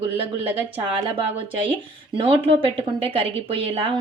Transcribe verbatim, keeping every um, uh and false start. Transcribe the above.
గుల్ల గుల్లగా చాలా బాగా వచ్చాయి. నోట్లో పెట్టుకుంటే కరిగిపోయేలా.